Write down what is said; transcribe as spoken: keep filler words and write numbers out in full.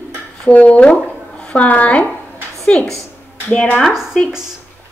four, five, six. There are six.